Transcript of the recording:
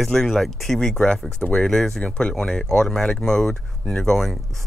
It's literally like TV graphics the way it is. You can put it on a automatic mode when you're going